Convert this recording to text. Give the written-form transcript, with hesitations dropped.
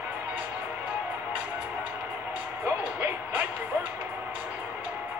Oh, wait, nice reversal.